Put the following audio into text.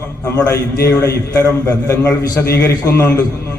നമ്മുടെ ഇന്ത്യയുടെ ഇത്തരം ബന്ധങ്ങൾ വിശദീകരിക്കുന്നുണ്ട്.